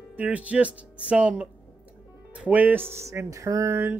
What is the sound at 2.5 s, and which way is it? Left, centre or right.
Speech, right.